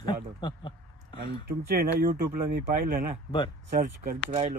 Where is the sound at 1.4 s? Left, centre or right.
Right.